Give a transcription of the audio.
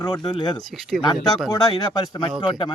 Road లేదు. నడ్డా కూడా ఇదే పరిస్థితి, మట్టి రోడ్డు.